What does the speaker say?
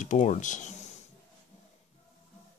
Boards.